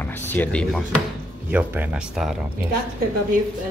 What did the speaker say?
Sjedimo i opet na starom mjestu.